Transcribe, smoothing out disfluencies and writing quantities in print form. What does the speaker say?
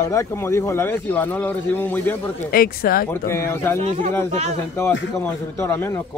La verdad, como dijo la Bessie, no lo recibimos muy bien porque... Exacto. Porque, o sea, él ni siquiera se presentó así como suscriptor, al menos.